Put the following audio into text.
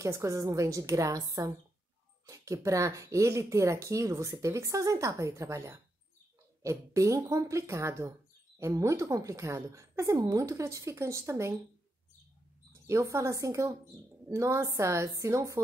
Que as coisas não vêm de graça, que para ele ter aquilo, você teve que se ausentar para ir trabalhar. É bem complicado, é muito complicado, mas é muito gratificante também. Eu falo assim que eu, nossa, se não fosse